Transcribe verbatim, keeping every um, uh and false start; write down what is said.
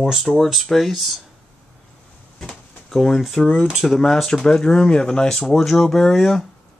More storage space. Going through to the master bedroom, you have a nice wardrobe area.